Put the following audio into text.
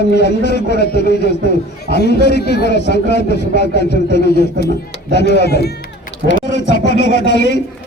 మీ అందరికీ కూడా తెలియజేస్తూ అందరికీ కూడా సంక్రాంతి శుభాకాంక్షలు తెలియజేస్తున్నా. ధన్యవాదాలు. ఒకరు చప్పట్లు కొట్టాలి.